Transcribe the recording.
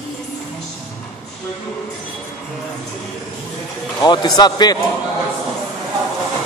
Ovo ti sad pet.